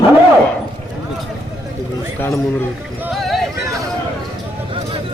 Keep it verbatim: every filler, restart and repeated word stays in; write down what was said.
Stand ముందు.